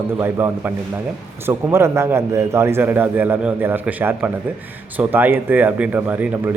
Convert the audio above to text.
வந்து வைபாக வந்து பண்ணியிருந்தாங்க. ஸோ குமரன் தாங்க அந்த தாலி சரடு அது எல்லாமே வந்து எல்லாருக்கும் ஷேர் பண்ணது. ஸோ தாயத்து அப்படின்ற மாதிரி நம்மளுடைய.